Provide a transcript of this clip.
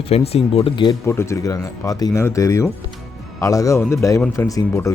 Fencing போட்டு gate போட்டு வச்சுருக்கிறாங்க. பார்த்தீங்கன்னாலே தெரியும், அழகாக வந்து டைமண்ட் ஃபென்சிங் போட்டு.